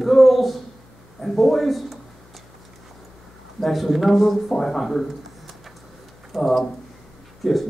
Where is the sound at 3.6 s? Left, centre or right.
Centre.